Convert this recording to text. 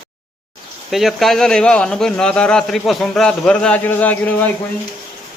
त्याच्यात काय झालंय भावानं बहिण, आता रात्रीपासून रातभर जागीला जागीला बायकोनी.